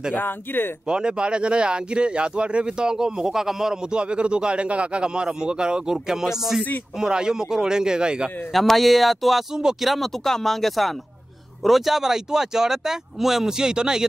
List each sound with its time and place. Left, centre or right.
0.1 s speech: left
0.8 s speech: centre
8.5 s speech: centre
9.6 s speech: centre
9.8 s speech: centre